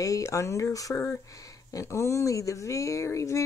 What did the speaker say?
Underfur, and only the very,